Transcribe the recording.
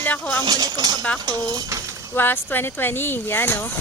Ako, ang huli kong kabako was 2020. Yan, oh.